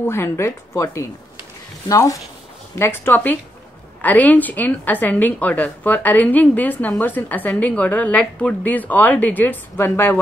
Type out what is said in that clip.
214. Now next topic, arrange in ascending order. For arranging these numbers in ascending order, let put these all digits one by